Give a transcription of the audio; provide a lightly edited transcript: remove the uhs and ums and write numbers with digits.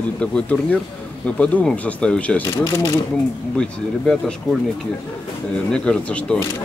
Такой турнир, мы подумаем в составе участников. Это могут быть ребята, школьники. Мне кажется, что